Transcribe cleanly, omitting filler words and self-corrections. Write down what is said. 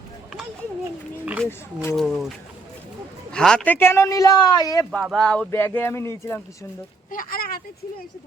রে শুয়োর। হাতে কেন নিলা? এ বাবা, ও ব্যাগে আমি নিয়েছিলাম, কি সুন্দর। আরে হাতে ছিল, এসে।